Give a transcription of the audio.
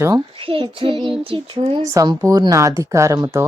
హెచ్చరించుచు సంపూర్ణ అధికారముతో.